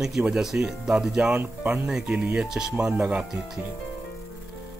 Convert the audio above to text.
की वजह से दादी जान पढ़ने के लिए चश्मा लगाती थी।